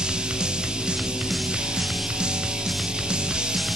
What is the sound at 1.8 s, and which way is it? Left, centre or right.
Music, centre.